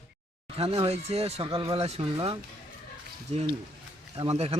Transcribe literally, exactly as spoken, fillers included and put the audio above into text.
এখানে হয়েছে, সকালবেলা শুনলাম যে আমাদের এখানে।